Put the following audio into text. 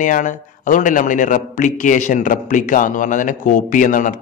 ആണ്. അതുകൊണ്ടല്ലേ നമ്മളിതിനെ റെപ്ലിക്കേഷൻ, റെപ്ലിക്ക എന്ന് പറഞ്ഞാൽ തന്നെ കോപ്പി എന്നാണ്.